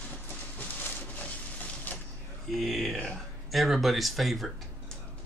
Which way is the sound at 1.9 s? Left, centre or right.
Left.